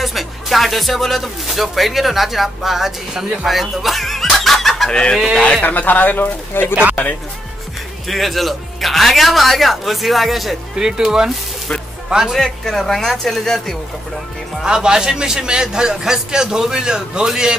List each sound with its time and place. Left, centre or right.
0.0 s speech: centre
5.4 s speech: left
6.7 s speech: right
8.1 s a man's voice: centre
12.4 s speech: centre
14.6 s a man's voice: centre